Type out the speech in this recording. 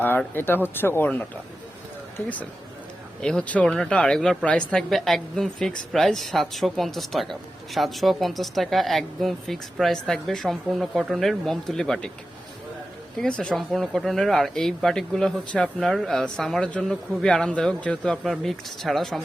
আর এটা হচ্ছে ওড়নাটা, ঠিক আছে? এই হচ্ছে ওড়নাটা। আর এগুলোর প্রাইস থাকবে একদম ফিক্সড প্রাইস 750 টাকা। 750 টাকা একদম ফিক্সড প্রাইস থাকবে। সম্পূর্ণ কটনের মমতুলি বাটিক, ঠিক আছে? সম্পূর্ণ কটনের। আর এই বাটিকগুলো হচ্ছে আপনার সামারের জন্য খুবই আরামদায়ক, যেহেতু আপনার মিক্সড ছাড়া।